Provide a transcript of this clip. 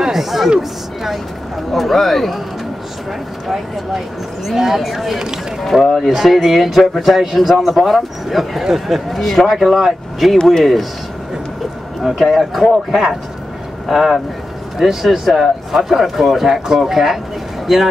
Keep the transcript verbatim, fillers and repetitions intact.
All right. Well, you see the interpretations on the bottom? Yep. Strike a light, gee whiz. Okay, a cork hat. Um, this is, uh, I've got a cork hat, cork hat. You know,